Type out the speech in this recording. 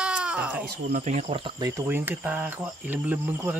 Kakaisuna pay nga kuartak daytoy ket ta kua, ilemlemmengko.